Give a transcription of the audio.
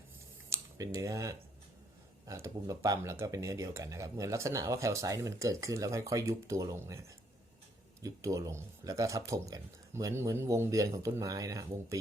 เป็นเนื้อ ตะปุ่มตะป่ำแล้วก็เป็นเนื้อเดียวกันนะครับ เหมือนลักษณะว่าแคลไซต์นี่มันเกิดขึ้นแล้วค่อยๆยุบตัวลงนะฮะ ยุบตัวลงแล้วก็ทับถมกัน เหมือนวงเดือนของต้นไม้นะฮะวงปี